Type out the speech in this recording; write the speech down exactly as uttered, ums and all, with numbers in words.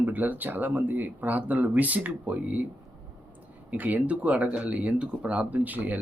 బిడ్డలారా, చాలామంది ప్రార్థనలు విసిగిపోయి, ఇంక ఎందుకు అడగాలి, ఎందుకు ప్రార్థన చేయాలి?